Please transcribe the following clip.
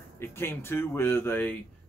It came to with a